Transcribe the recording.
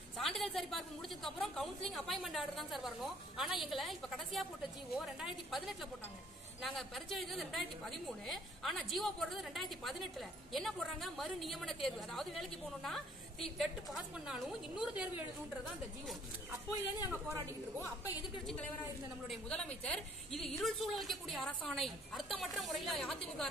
சான்றிதழ் சரிபார்ப்பு முடிச்சதுக்கு அப்புறம் counselling appointment order தான் சார் வரணும். ஆனா எங்களை இப்ப கடைசியா போட்ட ஜிஓ 2018 போட்டாங்க. நாங்க பரீட்சை எழுதுறது 2013, ஆனா ஜிஓ போடுறது 2018. என்ன போடுறாங்க? மறு நியமன தேர்வு. அதாவது வேலைக்கு போகணும்னா டெட் பாஸ் பண்ணாலும் இன்னொரு தேர்வு எழுதணுன்றதான் அந்த ஜிஓ. அப்போ இருந்து நாங்க போராடிக்கிட்டு இருக்கோம். அப்ப எதிர்கட்சி தலைவராக இருந்த நம்மளுடைய முதலமைச்சர் இது இருள் சூழ வைக்கக்கூடிய அரசாணை, அர்த்தமற்ற முறையில அதிமுக.